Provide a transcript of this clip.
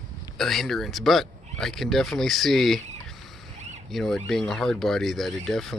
a hindrance. But I can definitely see, you know, it being a Hardbody, that it